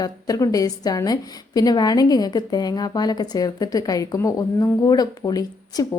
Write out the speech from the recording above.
അത്രക്കും ടേസ്റ്റാണ്. പിന്നെ വേണമെങ്കിൽ നിങ്ങൾക്ക് തേങ്ങാപ്പാലൊക്കെ ചേർത്തിട്ട് കഴിക്കുമ്പോൾ ഒന്നും കൂടെ പൊളിച്ച് പോകും.